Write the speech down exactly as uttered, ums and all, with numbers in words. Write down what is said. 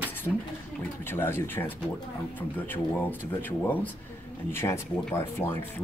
System, which allows you to transport from virtual worlds to virtual worlds, and you transport by flying through.